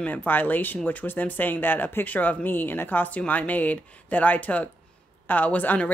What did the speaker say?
Violation, which was them saying that a picture of me in a costume I made that I took was